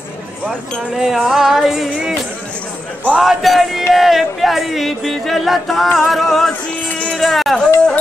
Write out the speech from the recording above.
बरसण आई बादलिए प्यारी बिजल थारो सीर।